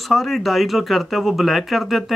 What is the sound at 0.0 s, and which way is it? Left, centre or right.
Speech, centre.